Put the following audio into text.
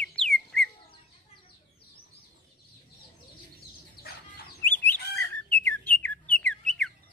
(no speech)